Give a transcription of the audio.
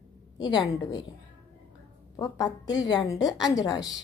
ഈ 2 വരും. അപ്പോൾ 10-ൽ 2 5 പ്രാവശ്യം.